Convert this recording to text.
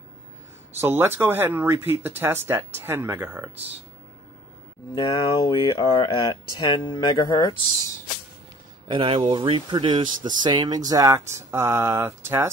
So let's go ahead and repeat the test at 10 megahertz. Now we are at 10 megahertz, and I will reproduce the same exact test.